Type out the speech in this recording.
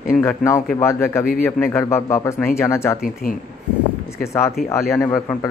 इन घटनाओं के बाद वह कभी भी अपने घर वापस नहीं जाना चाहती थीं। इसके साथ ही आलिया ने वर्कफ्रंट पर।